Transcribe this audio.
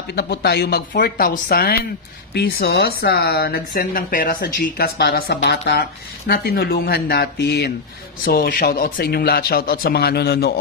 Na po tayo mag 4,000 pesos sa nag-send ng pera sa GCash para sa bata na tinulungan natin. So, shout out sa inyong lahat, shout out sa mga nanonood.